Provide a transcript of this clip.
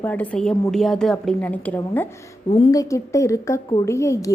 வழிபாடு செய்ய முடியாது அப்படின்னு நினைக்கிறவங்க உங்ககிட்ட இருக்கக்கூடிய